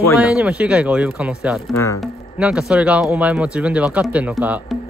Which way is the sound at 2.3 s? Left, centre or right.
Centre.